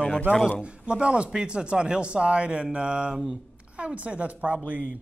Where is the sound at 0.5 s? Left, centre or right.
Right.